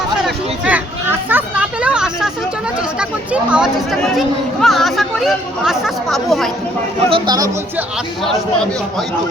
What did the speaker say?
হ্যাঁ, আশ্বাস না পেলেও আশ্বাসের জন্য চেষ্টা করছি, পাওয়ার চেষ্টা করছি এবং আশা করি আশ্বাস পাবো হয়তো। অর্থাৎ তারা বলছে আশ্বাস পাবে হয়তো।